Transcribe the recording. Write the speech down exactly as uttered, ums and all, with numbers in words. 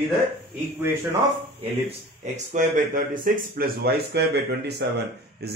The equation of ellipse x square by thirty-six plus y square by twenty-seven is.